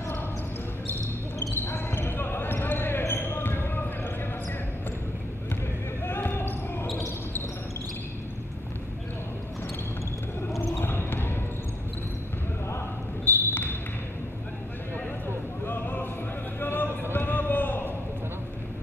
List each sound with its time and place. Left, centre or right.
1.5 s basketball bounce: left
6.0 s basketball bounce: left
10.8 s basketball bounce: left
13.2 s a sound: left
15.6 s music: left
16.5 s a sound: left